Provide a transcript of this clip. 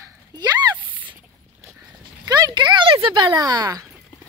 Yes! Good girl, Isabella!